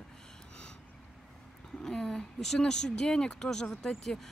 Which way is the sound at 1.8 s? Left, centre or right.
Centre.